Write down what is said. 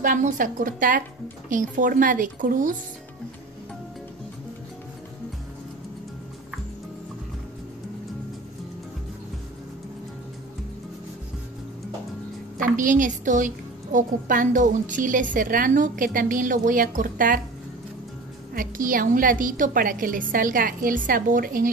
Vamos a cortar en forma de cruz. También estoy ocupando un chile serrano que también lo voy a cortar aquí a un ladito para que le salga el sabor en